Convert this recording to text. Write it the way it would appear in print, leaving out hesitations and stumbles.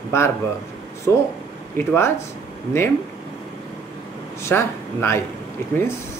Barber. So it was named Shahnai. It means